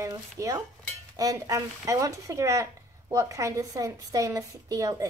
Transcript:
Stainless steel. And I want to figure out what kind of stainless steel